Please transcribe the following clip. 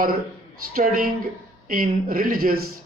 Studying in religious.